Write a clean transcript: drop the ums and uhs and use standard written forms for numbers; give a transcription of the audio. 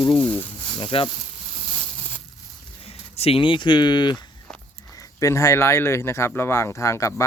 รูนะครับ สิ่งนี้คือ เป็นไฮไลท์เลยนะครับ ระหว่างทางกลับบ้าน